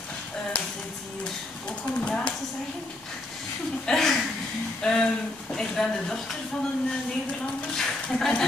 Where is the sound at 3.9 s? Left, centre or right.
Centre.